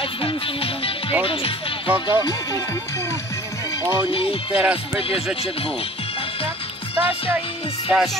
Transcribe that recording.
Od kogo? Oni teraz wybierzecie dwóch. Stasia i Staś.